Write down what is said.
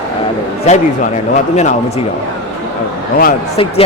အဲ့လိုရိုက်ပြီဆိုတာနဲ့လုံးဝသူ့မျက်နှာကိုမကြည့်တော့ဘူး။လုံးဝစိတ်ပြ